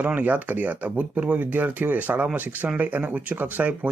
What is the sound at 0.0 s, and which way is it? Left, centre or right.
Speech, right.